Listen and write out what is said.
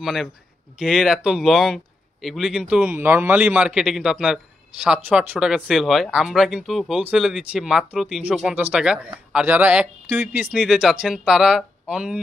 মানে ঘের, এত লং, এগুলি কিন্তু নর্মালি মার্কেটে কিন্তু আপনার 700-800 টাকা সেল হয়। আমরা কিন্তু হোলসেলে দিচ্ছি মাত্র 350 টাকা। আর যারা 1-2 পিস নিতে চাচ্ছেন তারা অনলি।